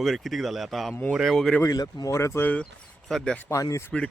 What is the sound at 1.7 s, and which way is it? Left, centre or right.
Speech, left.